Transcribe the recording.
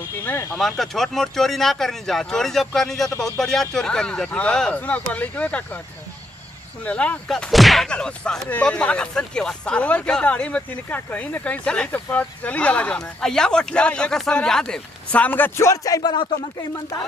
में। हमान का छोट मोट चोरी ना करनी जा, चोरी जब करनी जा तो बहुत बढ़िया चोरी करनी जा, ठीक है। सुना तो लइकवे का कहत है, सुन लेला। पागल सन के वास्ता चोर के दाढ़ी में तिनका कहीं ना कहीं सही तो पड़ चली जाला जाना। या उठले तो का समझा दे, शाम का चोर चाहिए बनाओ तो मन के ईमानदार।